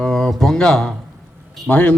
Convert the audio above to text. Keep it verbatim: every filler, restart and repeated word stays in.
Bonga Mahendra.